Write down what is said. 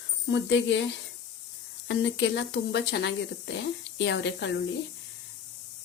ಮುದ್ದೆಗೆ, ಅನ್ನಕ್ಕೆಲ್ಲ ತುಂಬ ಚೆನ್ನಾಗಿರುತ್ತೆ ಈ ಅವರೆಕಾಳು ಹುಳಿ.